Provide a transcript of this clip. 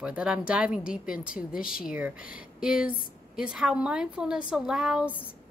That I'm diving deep into this year is how mindfulness allows